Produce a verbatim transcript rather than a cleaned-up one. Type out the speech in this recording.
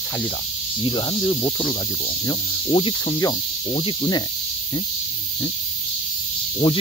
살리라. 이러한 그 모토를 가지고, 그죠? 오직 성경, 오직 은혜, 예? 예? 오직.